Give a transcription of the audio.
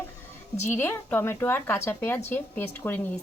জিরে, টমেটো আর কাঁচা পেঁয়াজ যে পেস্ট করে নিয়েছি।